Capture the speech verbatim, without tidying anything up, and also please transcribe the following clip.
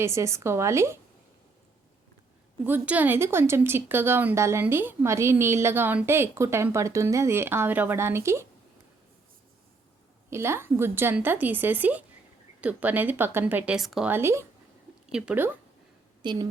వేసేసుకోవాలి. గుజ్జు అనేది కొంచెం చిక్కగా ఉండాలండి, మరీ నీళ్ళగా ఉంటే ఎక్కువ టైం పడుతుంది అది ఆవిరవ్వడానికి. ఇలా గుజ్జు అంతా తీసేసి తుప్పు అనేది పక్కన పెట్టేసుకోవాలి. ఇప్పుడు దీన్ని.